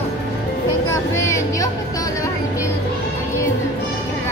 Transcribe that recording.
Tenga fe en Dios que todo le va a salir bien.